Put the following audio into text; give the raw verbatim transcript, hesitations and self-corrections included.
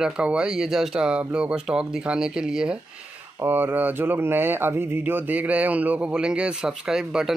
रखा हुआ है। ये जस्ट आप लोगों को स्टॉक दिखाने के लिए है। और जो लोग नए अभी वीडियो देख रहे हैं उन लोगों को बोलेंगे सब्सक्राइब बटन।